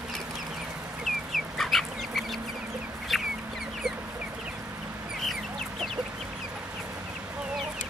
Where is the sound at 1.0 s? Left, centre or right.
Centre.